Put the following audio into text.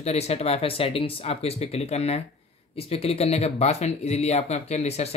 Reset wifi settings, आपको इस पर क्लिक करना है। इस पर क्लिक करने के बाद फ्रेंड इजीली आपको आपके रिसेट।